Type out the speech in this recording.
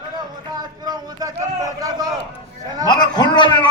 મને ખુલ્લો.